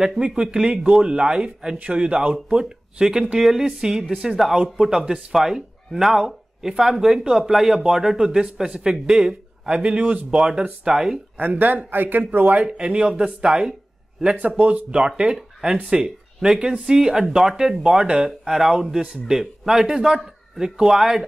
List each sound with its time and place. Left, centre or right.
0.2 s speech: centre
9.7 s speech: right
11.3 s speech: right
12.5 s speech: centre
14.6 s speech: right
15.0 s speech: centre